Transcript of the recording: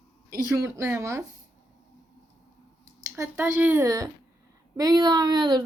Yumurtlayamaz. Hatta şey dedi. Belki de hamiledir.